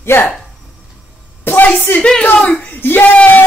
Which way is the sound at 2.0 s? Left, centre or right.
Centre.